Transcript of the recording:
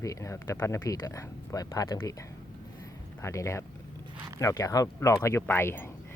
พี่นะครับแต่พัดทั้งพี่ก็ปล่อยพาดทั้งพี่ พาดนี้เลยครับ นอกจากเขาลอกเขาอยู่ไป